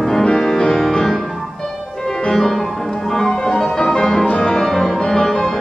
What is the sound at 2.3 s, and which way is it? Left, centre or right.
Music, centre.